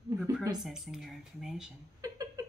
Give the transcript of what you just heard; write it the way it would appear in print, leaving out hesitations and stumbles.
We're processing your information.